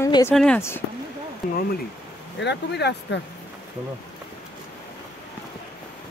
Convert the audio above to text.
আমি পেছনে আছি। নর্মালি এরকমই রাস্তা। চলো।